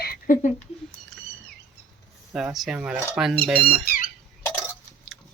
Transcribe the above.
આ છે અમારા પાનબાઈમાં.